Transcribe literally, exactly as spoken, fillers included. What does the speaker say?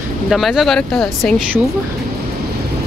Ainda mais agora que tá sem chuva.